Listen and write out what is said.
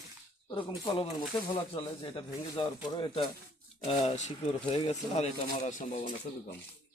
ওরকম কলমের মতো বলা চলে যে এটা ভেঙে যাওয়ার পরে এটা শিকড় হয়ে গেছে, আর এটা মারার সম্ভাবনা খুবই কম।